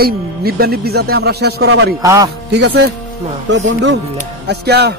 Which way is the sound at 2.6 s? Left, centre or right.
Right.